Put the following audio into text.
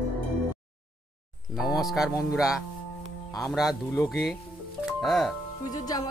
নমস্কার বন্ধুরা, আমরা দুলোকে হ্যাঁ পুজোর জামা।